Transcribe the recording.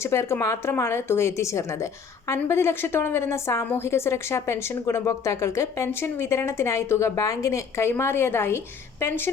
പേർക്ക് മാത്രമാണ് തുക എത്തിച്ചേർന്നത്. 50 ലക്ഷത്തോളം വരുന്ന സാമൂഹിക സുരക്ഷാ പെൻഷൻ ഗുണഭോക്താക്കൾക്ക് പെൻഷൻ വിതരണത്തിനായി തുക ബാങ്കിന് കൈമാറിയതായി പെൻഷൻ.